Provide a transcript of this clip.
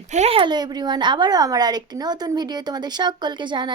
হে hello everyone, আবারও আমার আরেকটি নতুন ভিডিও তোমাদের সকলকে জানাই।